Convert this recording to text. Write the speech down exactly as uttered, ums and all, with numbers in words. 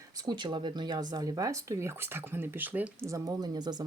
Скучила, видно, я за Лівестою, якось так в мене пішли замовлення за замовленням.